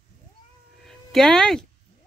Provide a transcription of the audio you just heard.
Gel.